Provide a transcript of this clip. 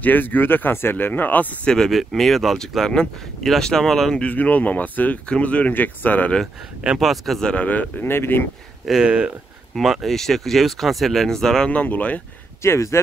Ceviz gövde kanserlerine asıl sebebi meyve dalcıklarının ilaçlamaların düzgün olmaması, kırmızı örümcek zararı, empaska zararı, ne bileyim işte ceviz kanserlerinin zararından dolayı cevizler.